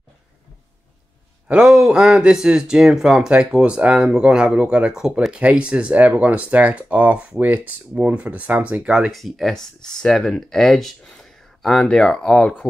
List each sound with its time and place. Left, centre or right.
1.5 s speech: centre
9.1 s speech: centre